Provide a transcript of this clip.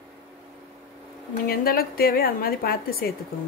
நீங்கள் எந்த அளவுக்கு தேவையோ அது மாதிரி பார்த்து சேர்த்துக்கோங்க.